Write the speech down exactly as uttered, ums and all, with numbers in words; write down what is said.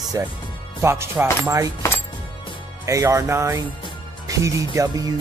Set. Foxtrot Mike, A R nine, P D W.